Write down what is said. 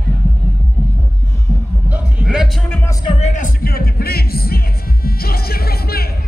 Let through the masquerade security, please. Just press play.